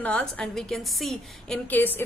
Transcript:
Canals, and we can see in case if